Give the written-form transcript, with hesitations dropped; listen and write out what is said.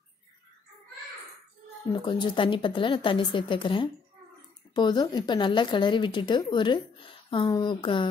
இன்னும் கொஞ்சம் தண்ணி பத்தலை, நான் தண்ணி சேர்த்துக்கிறேன். போதும். இப்போ நல்லா கிளறி விட்டுட்டு ஒரு